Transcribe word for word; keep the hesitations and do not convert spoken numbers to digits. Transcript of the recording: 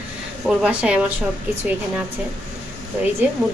ওর বাসায় আমার সব কিছু এখানে আছে। তো এই যে।